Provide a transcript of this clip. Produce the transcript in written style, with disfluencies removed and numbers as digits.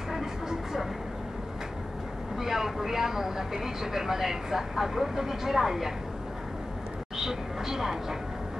Disposizione. Vi auguriamo una felice permanenza a bordo di Giraglia. Giraglia.